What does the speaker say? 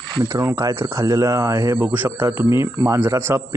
मित्रांनो, काय तर खाल्लेलं आहे, बघू शकता तुम्ही मांजराचा.